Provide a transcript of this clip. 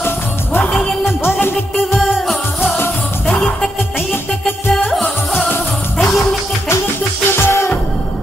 ஓலையெல்லாம் ஓரங்கட்டுவோம். தையத்தக்க தையத்தக்கத்தோ, தையலுக்கு கையை தூக்குவோம்.